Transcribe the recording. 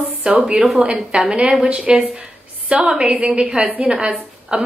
So beautiful and feminine, which is so amazing because, you know, as a